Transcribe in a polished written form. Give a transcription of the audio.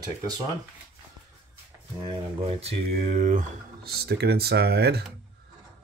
Take this one and I'm going to stick it inside.